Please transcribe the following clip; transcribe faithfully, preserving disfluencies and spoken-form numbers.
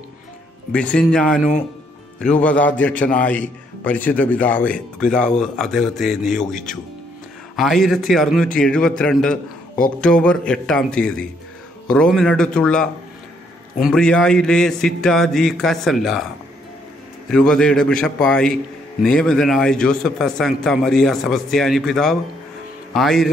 ബിസിഞ്ഞാനോ രൂപതാധ്യക്ഷനായി പരിശുദ്ധ പിതാവ് പിതാവ് അദ്ദേഹത്തെ നിയോഗിച്ചു. ആയിരത്തി അറുന്നൂറ്റി എഴുപത്തിരണ്ട് ഒക്ടോബർ എട്ടാം തീയതി റോമിനടുത്തുള്ള ഉംബ്രിയായിലെ സിറ്റ ദി കാസല്ല രൂപതയുടെ ബിഷപ്പായി നിയമിതനായ ജോസഫ് സാങ്ത മരിയ സെബസ്ത്യാനി പിതാവ് ആയിരത്തി.